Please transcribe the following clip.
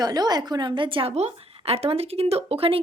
চলো এখন আমরা যাব, আর তোমাদেরকে কিন্তু ওখানে।